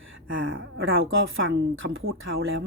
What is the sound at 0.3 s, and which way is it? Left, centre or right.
Speech, right.